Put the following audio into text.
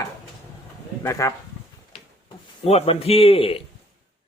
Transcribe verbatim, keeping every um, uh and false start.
นะครับ งวดวันที่